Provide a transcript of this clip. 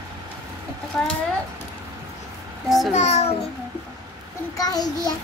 Sunscreen.